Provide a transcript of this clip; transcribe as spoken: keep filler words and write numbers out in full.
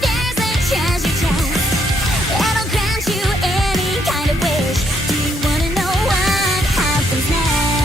There's a treasure chest. It'll grant you any kind of wish. Do you wanna know what happens next?